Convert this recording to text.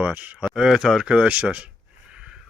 Var. Evet arkadaşlar.